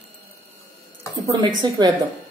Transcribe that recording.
ఇప్పుడు మిక్సీకి వేద్దాం.